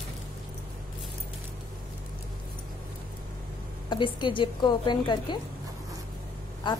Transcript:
अब इसके जिप को ओपन करके आप